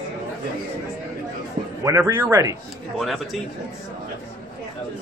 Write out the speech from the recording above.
Whenever you're ready. Bon appetit.